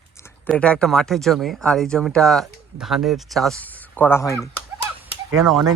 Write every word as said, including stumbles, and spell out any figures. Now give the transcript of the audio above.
তো এটা একটা মাঠের জমি, আর এই জমিটা ধানের চাষ করা হয়নি। এখানে অনেক।